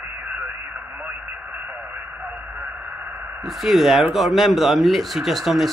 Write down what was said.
A few there. I've got to remember that I'm literally just on this